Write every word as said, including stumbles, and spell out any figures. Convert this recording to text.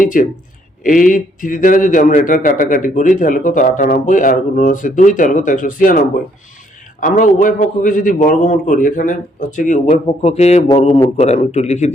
নিচে। এই থ্রি দ্বারা যদি আমরা এটার কাটাকাটি করি, তাহলে কত? আটানব্বই, আর গুণ হচ্ছে দুই, তাহলে কত? একশো ছিয়ানব্বই। আমরা উভয় পক্ষকে যদি বর্গমূল করি, এখানে হচ্ছে কি উভয় পক্ষকে বর্গমূল করে, আমি একটু লিখে।